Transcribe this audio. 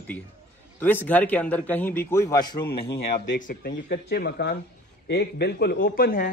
है। तो इस घर के अंदर कहीं भी कोई वॉशरूम नहीं है। आप देख सकते हैं ये कच्चे मकान एक बिल्कुल ओपन है।